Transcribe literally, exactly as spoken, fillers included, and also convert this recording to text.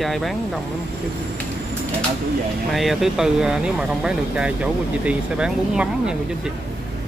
Chay bán đông lắm. Nay thứ tư nếu mà không bán được chay, chỗ của chị Tiên sẽ bán bún mắm nha cô chú anh chị.